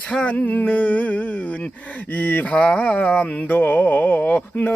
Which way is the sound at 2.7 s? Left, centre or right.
Left.